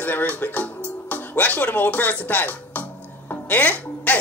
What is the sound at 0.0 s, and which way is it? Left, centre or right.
Speech, left.